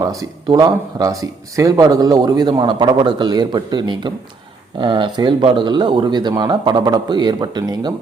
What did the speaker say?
ராசி துலாம் ராசி செயல்பாடுகளில் ஒரு விதமான படபடக்கள் ஏற்பட்டு நீங்கும். செயல்பாடுகளில் ஒரு விதமான படபடப்பு ஏற்பட்டு நீங்கும்.